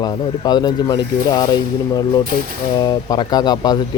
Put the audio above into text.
ഒരു 15 മണിക്കൂർ ആ റേഞ്ചിന് മുകളിലോട്ട് പറക്കാൻ കപ്പാസിറ്റി.